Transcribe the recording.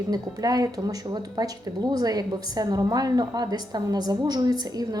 Не купляє, тому що, от бачите, блуза, якби все нормально, а десь там вона завужується і вона.